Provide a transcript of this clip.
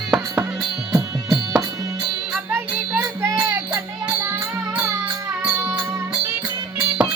அம்மா ஈட்டருப்பே கண்ணையாளா.